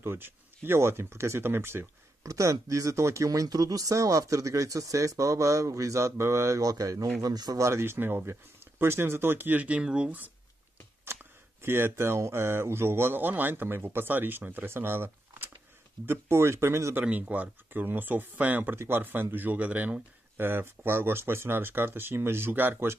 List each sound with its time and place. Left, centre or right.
0.0 s speech: right
2.2 s speech: right
6.6 s speech: right
7.2 s speech: right
9.6 s speech: right
11.6 s speech: right
16.1 s speech: right
17.0 s speech: right
20.3 s speech: right